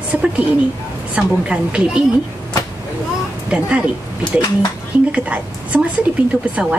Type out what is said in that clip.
Seperti ini. Sambungkan klip ini dan tarik pita ini hingga ketat. Semasa di pintu pesawat,